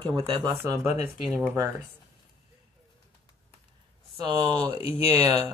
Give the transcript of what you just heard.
With that Blossom Abundance being in reverse. So, yeah.